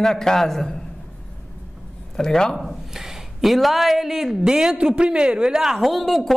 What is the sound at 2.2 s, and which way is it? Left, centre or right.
Speech, centre.